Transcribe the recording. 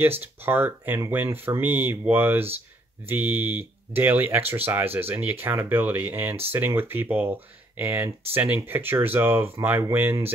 Biggest part and win for me was the daily exercises and the accountability and sitting with people and sending pictures of my wins.